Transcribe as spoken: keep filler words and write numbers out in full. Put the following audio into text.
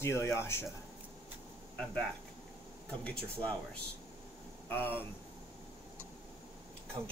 Yasha. I'm back. Come get your flowers. Um, come.